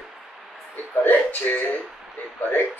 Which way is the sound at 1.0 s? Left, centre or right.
Left.